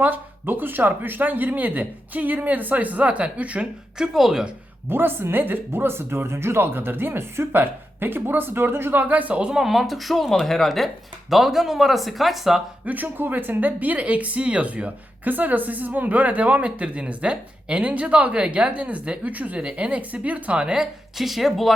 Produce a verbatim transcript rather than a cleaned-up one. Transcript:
Var. dokuz çarpı üçten yirmi yedi. Ki yirmi yedi sayısı zaten üçün küpü oluyor. Burası nedir? Burası dördüncü dalgadır değil mi? Süper. Peki burası dördüncü dalgaysa o zaman mantık şu olmalı herhalde. Dalga numarası kaçsa üçün kuvvetinde bir eksiği yazıyor. Kısacası siz bunu böyle devam ettirdiğinizde n'inci dalgaya geldiğinizde üç üzeri n eksi bir tane kişiye bulaşmış.